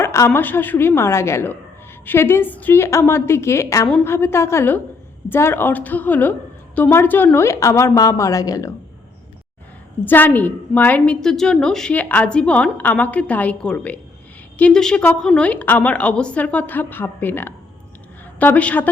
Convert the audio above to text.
আমার শাশুড়ি মারা গেল। সেদিন স্ত্রী আমার দিকে এমনভাবে তাকালো যার অর্থ হলো তোমার জন্যই আমার মা মারা গেল। জানি মায়ের মৃত্যুর জন্য সে আজীবন আমাকে দায়ী করবে, কিন্তু সে কখনোই আমার অবস্থার কথা ভাববে না। তবে